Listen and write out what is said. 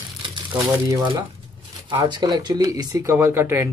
Cover ये वाला। आजकल एक्चुअली इसी कवर का ट्रेंड।